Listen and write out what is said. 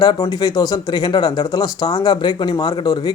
25,300 அந்த இடத்துல ஸ்ட்ராங்காக பிரேக் பண்ணி மார்க்கெட் ஒரு வீக்.